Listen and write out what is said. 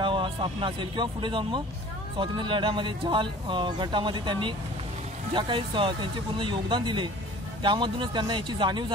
स्थापना असेल किंवा पुढे जाऊन मग स्वातंत्र्य लढ्यामध्ये जहाल गटामध्ये त्यांनी ज्या काही त्यांचे पूर्ण योगदान दिले, त्यामधूनच त्यांना याची जाणीव झाली.